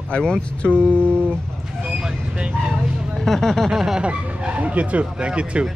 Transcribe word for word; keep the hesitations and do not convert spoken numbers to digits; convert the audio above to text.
I want to So much. Thank you. Thank you too. Thank you too.